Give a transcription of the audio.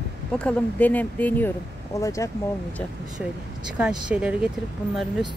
Bakalım deniyorum. Olacak mı olmayacak mı şöyle. Çıkan şişeleri getirip bunların üstüne.